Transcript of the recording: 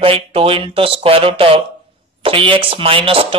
By 2 into square root of 3x minus 2.